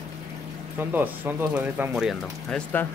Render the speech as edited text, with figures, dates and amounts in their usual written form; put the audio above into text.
Son dos que están muriendo. Esta.